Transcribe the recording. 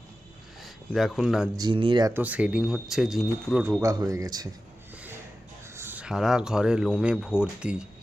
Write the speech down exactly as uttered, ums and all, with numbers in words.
দেখুন না, জিনির এত শেডিং হচ্ছে, জিনি পুরো রোগা হয়ে গেছে, সারা ঘরে লোমে ভর্তি।